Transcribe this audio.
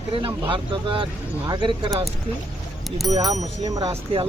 ನಮ್ಮ ಭಾರತದ ನಾಗರಿಕರ ಆಸ್ತಿ ಇದು, ಯಾವ ಮುಸ್ಲಿಮರ ಆಸ್ತಿ ಅಲ್ಲ.